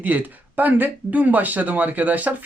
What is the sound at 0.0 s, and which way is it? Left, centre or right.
Speech, right.